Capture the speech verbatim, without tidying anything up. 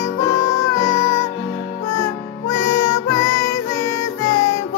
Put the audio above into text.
Forever. We'll praise his name.